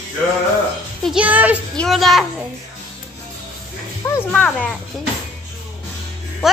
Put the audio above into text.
Yeah. Cause you were laughing. Where's Mom at?